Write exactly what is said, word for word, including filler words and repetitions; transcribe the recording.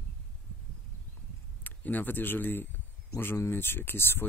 I nawet jeżeli możemy mieć jakieś swoje